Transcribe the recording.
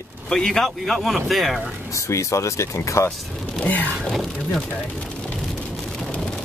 But you got one up there. Sweet, so I'll just get concussed. Yeah, you'll be okay.